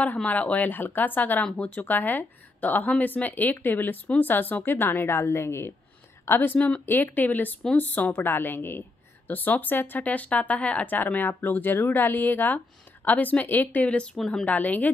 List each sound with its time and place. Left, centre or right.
0.0 s a woman's voice: left
14.1 s a woman's voice: centre
14.4 s speech: left